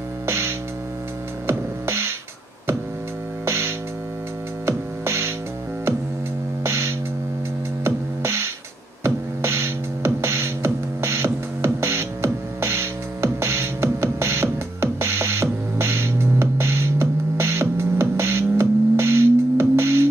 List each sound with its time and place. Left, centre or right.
1.5 s music: right
3.4 s mains hum: right
4.6 s music: right
6.6 s music: right
9.0 s a sound: right